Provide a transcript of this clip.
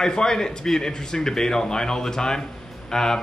I find it to be an interesting debate online all the time.